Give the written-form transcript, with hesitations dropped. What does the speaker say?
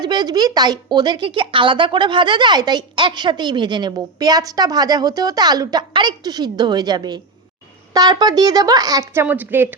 বেচবি, তাই ওদেরকে কি আলাদা করে ভাজা যায়? তাই একসাথেই ভেজে নেব। পেঁয়াজটা ভাজা হতে হতে আলুটা আরেকটু সিদ্ধ হয়ে যাবে। তারপর দিয়ে দেবো 1 চামচ গ্রেট।